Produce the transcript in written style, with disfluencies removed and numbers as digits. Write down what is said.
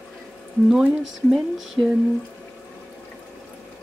Neues Männchen.